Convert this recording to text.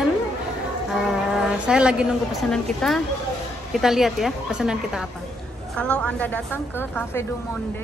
Saya lagi nunggu pesanan kita. Kita lihat ya pesanan kita apa. Kalau Anda datang ke Cafe Du Monde.